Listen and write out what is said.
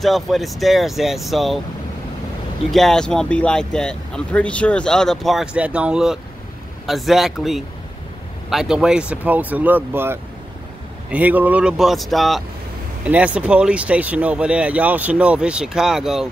Stuff where the stairs at, so you guys won't be like that. I'm pretty sure there's other parks that don't look exactly like the way it's supposed to look, but and here go the little bus stop, and that's the police station over there. Y'all should know if it's Chicago.